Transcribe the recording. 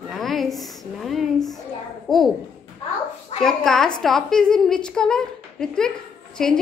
Nice, nice. Oh, your car stop is in which color, Ritvik? Changing.